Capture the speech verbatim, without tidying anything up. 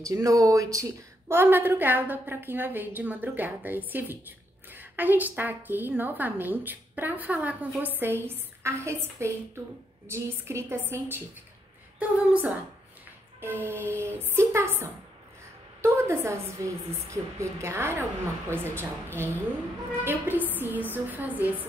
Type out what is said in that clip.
De noite, boa madrugada para quem vai ver de madrugada esse vídeo. A gente tá aqui novamente para falar com vocês a respeito de escrita científica. Então vamos lá. É, citação. Todas as vezes que eu pegar alguma coisa de alguém, eu preciso fazer.